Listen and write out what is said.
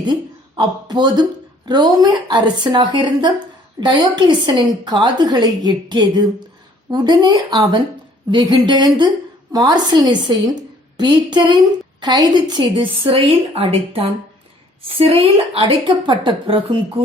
அப்போதும் ரோம அரசனாக இருந்த டயோக்ளிசனின் காதுகளை எட்டியது. உடனே அவன் வெகுண்டெழுந்து மார்செல்லினஸையும் பீட்டரையும் கைது செய்து சிறையில் அடைத்தான். சிறையில் அடைக்கப்பட்ட பிறகும் கூட.